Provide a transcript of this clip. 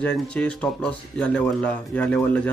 ज्यांचे stop loss या लेवलला.